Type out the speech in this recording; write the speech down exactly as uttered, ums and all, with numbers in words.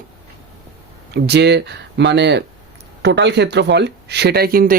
যে মানে টোটাল ক্ষেত্রফল, সেটাই কিন্তু।